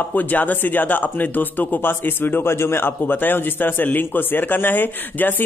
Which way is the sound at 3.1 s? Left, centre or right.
Left.